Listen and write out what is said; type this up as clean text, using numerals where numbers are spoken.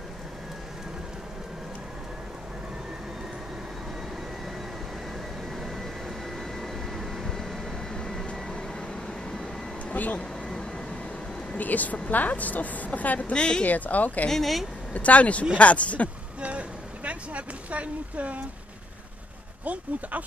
Die is verplaatst of begrijp ik dat verkeerd? Oh, oké. Nee. De tuin is verplaatst. De mensen hebben de tuin rond moeten.